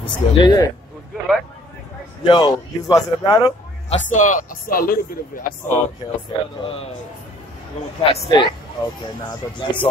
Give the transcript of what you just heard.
Yeah. It was good, right? Yo, you was watching the battle? I saw a little bit of it. I saw. Okay. The one with Pat Stay. Okay, nah, I thought you just saw.